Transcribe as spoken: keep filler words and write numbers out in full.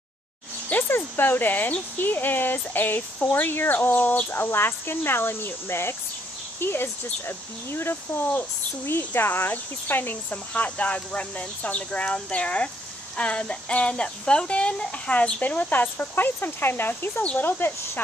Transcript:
This is Bowden. He is a four-year-old Alaskan Malamute mix. He is just a beautiful, sweet dog. He's finding some hot dog remnants on the ground there. Um, and Bowden has been with us for quite some time now. He's a little bit shy.